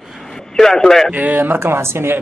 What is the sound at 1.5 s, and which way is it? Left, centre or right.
Speech, right.